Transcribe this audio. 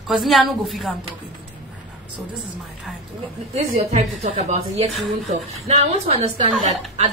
Because me, I no go fit can talk anything right now. So this is my time to come. This is your time to talk about it, yet you won't talk. Now, I want to understand that.